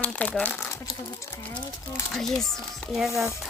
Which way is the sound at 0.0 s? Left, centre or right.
Left.